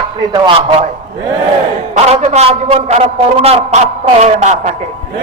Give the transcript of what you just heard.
চাকরি দেওয়া হয়, তারা যেন আজীবন কারো করুণার পাত্র হয়ে না থাকে।